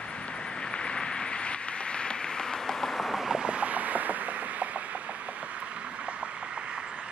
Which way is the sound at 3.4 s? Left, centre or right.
Right.